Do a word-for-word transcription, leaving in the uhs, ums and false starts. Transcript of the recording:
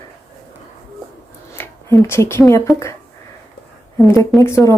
Hem çekim yapık hem dökmek zor.